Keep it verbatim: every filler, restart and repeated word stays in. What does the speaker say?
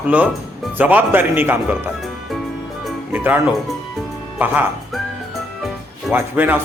आपलं जबाबदारीने काम करताय. मित्रांनो, पहा, वॉचमॅन.